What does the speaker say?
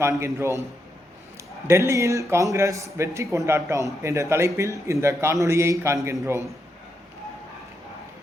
காண்கின்றோம். டெல்லியில் காங்கிரஸ் வெற்றி கொண்டாட்டம் என்ற தலைப்பில் இந்த காணொளியை காண்கின்றோம்.